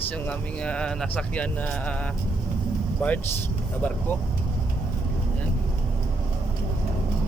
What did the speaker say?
Yung aming nasakyan na barge, na barko. Yan.